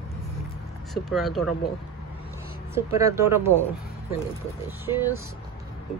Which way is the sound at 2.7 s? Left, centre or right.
Centre.